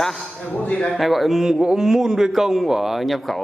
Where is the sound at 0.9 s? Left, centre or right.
Centre.